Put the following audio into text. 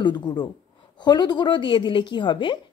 হলুদ গুঁড়ো। হলুদ গুঁড়ো দিয়ে দিলে কি হবে?